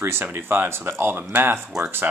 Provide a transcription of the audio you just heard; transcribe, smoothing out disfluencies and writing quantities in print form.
375 so that all the math works out.